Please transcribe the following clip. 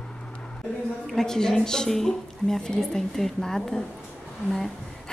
Aqui, gente, a minha filha está internada, né?